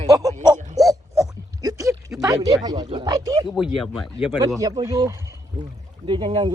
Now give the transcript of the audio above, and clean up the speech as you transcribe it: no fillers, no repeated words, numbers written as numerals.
โอ้ โอ้ โอ้ อยู่ตีน อยู่ปลายตีน อยู่ปลายตีน คือบ่เหยียบอ่ะ เหยียบไป มันเหยียบบ่อยู่ เดี๋ยวยัง